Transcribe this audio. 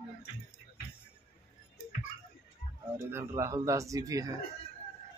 और इधर राहुल दास जी भी हैं।